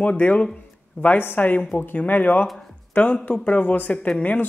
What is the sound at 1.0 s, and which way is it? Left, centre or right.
Speech, left.